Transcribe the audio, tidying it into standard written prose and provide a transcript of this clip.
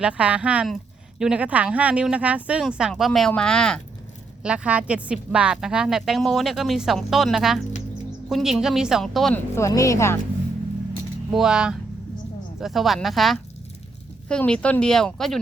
ราคา5อยู่ในกระถาง5นิ้วนะคะ ซึ่งสั่งป้าแมวมา ราคา70บาทนะคะในแตงโมเนี่ยก็มี2ต้นนะคะ คุณหญิงก็มี2ต้นส่วนนี้ค่ะ บัว สวรรค์นะคะ ซึ่งมีต้นเดียวก็อยู่